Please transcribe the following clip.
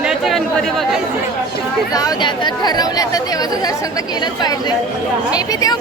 गणपती बघायचे. जाऊ द्या, आता ठरवलं तर देवाचं दर्शन तर केलंच पाहिजे. May be Dev.